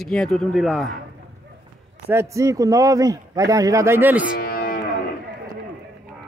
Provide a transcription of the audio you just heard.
500 tudo de lá. 759, vai dar uma girada aí neles.